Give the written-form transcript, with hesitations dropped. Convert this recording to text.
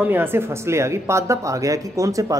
हम यहाँ से फसलें आ गई, पादप आ गया कि कौन से पादप।